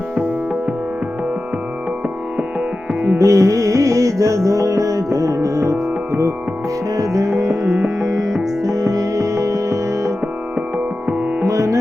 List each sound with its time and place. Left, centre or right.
3.2 s music: right
6.9 s music: right
8.0 s music: right
11.4 s music: right